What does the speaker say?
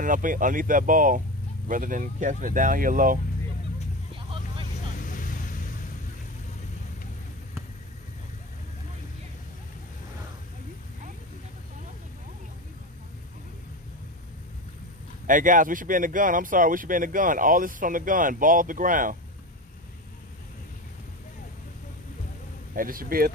Up underneath that ball rather than catching it down here low. Hey guys, we should be in the gun. I'm sorry, we should be in the gun. All this is from the gun. Ball off the ground. Hey, this should be a